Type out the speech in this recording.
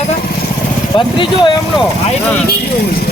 ભત્રીજો એમનો. હા, એટલે ઈ કયું.